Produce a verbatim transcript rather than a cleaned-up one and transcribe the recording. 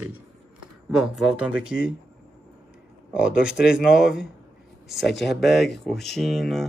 Bom, voltando aqui. Ó, duzentos e trinta e nove, sete airbag, cortina.